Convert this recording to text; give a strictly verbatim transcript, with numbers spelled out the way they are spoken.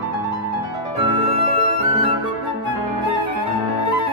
(no speech)